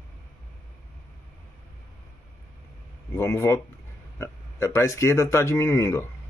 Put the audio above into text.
Vamos voltar. Para a esquerda está diminuindo, ó.